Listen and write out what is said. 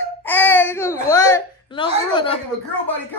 Hey, cause what? No, for real, no. If a girl body count.